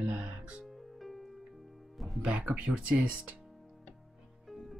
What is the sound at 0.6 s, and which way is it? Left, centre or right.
Music, centre.